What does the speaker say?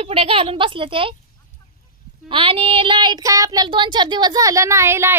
पुढे घालून बसले ते. आणि लाईट काय आपल्याला 2-4 दिवस झालं नाही लाईट.